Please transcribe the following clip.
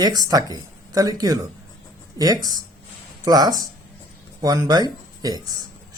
X থাকে, তাহলে কি হলো? X plus one by x।